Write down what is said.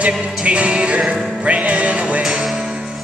Dictator ran away.